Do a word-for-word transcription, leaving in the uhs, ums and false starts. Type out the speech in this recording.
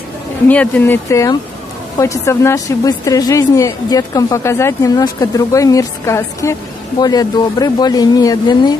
Медленный темп. Хочется в нашей быстрой жизни деткам показать немножко другой мир сказки, более добрый, более медленный.